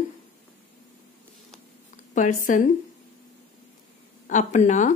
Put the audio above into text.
Person अपना।